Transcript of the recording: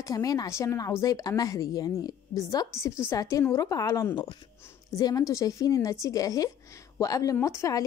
كمان عشان أنا عاوزاه يبقى مهري يعني بالظبط. سيبته ساعتين وربع على النار زي ما أنتم شايفين النتيجة اهي. وقبل ما اطفي عليه.